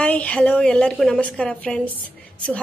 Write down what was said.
Hi hello ಎಲ್ಲರಿಗೂ ನಮಸ್ಕಾರ friends.